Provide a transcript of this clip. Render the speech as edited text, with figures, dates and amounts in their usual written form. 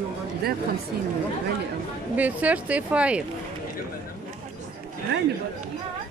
ده ب 50، غالي قوي. ب 35. غالي برضه.